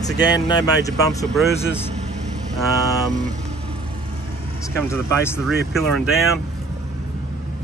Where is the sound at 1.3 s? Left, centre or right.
Centre.